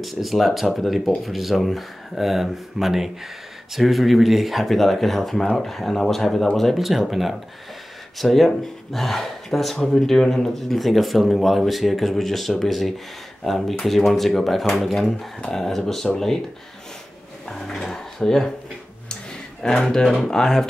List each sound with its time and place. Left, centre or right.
0.0 s speech: centre
17.5 s speech: centre
19.6 s speech: centre